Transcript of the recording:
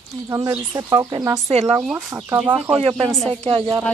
¿Y dónde dice Pau que nace el agua? Acá abajo, yo pensé que allá arriba.